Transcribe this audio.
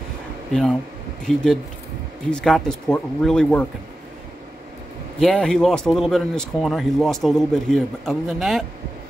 You know, he's got this port really working. Yeah, he lost a little bit in this corner. He lost a little bit here. But other than that,